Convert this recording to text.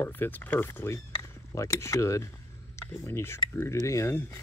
Part fits perfectly like it should, but when you screwed it in,